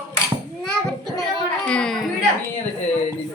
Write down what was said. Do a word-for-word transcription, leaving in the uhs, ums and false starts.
ಹ್ಮ್.